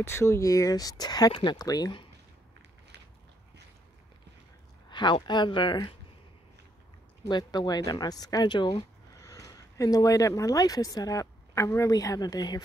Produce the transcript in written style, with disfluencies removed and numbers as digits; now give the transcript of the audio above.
2 years technically. However, with the way that my schedule and the way that my life is set up, I really haven't been here.